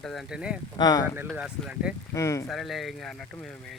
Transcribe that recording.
అంటేనే ఒక 6 నెలలు కాస్తుంది అంటే సరేలే ఇంకా అన్నట్టు మేము.